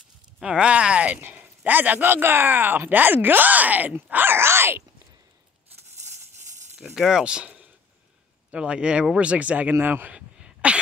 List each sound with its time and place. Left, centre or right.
0.4 s speech: centre; by 4.8 s right
6.8 s speech: centre; by 10.1 s right
10.1 s a sound: centre